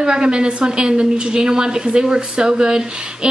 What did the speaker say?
I recommend this one and the Neutrogena one because they work so good.